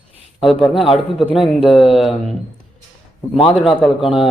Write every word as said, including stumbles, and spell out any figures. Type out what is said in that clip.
அது பாருங்கள். அடுத்து பார்த்தீங்கன்னா இந்த மாதிரி வினாத்தாளுக்கான.